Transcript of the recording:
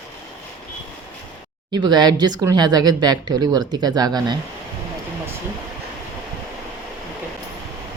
ही बघा, ॲडजस्ट करून ह्या जागेत बॅग ठेवली, वरती काय जागा नाही. माझी मशीन. ओके.